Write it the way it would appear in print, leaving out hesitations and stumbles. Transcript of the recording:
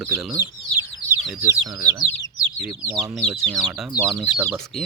పిల్లలు మీరు చూస్తున్నారు కదా, ఇవి మార్నింగ్ వచ్చినాయి అనమాట. మార్నింగ్ స్టార్ బస్కి.